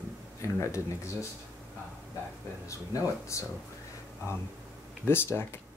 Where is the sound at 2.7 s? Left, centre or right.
Left.